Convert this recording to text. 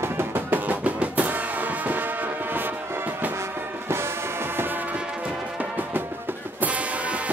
(no speech)